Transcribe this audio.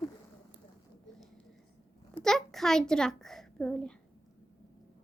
Bu da kaydırak böyle.